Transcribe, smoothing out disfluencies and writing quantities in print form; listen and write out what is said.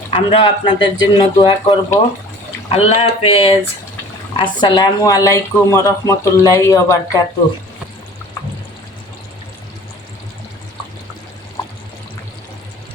আমরাও আপনাদের জন্য দোয়া করব। আল্লাহ হাফেজ। আসসালামু আলাইকুম রহমতুল্লাহি ওবারকাতুহ।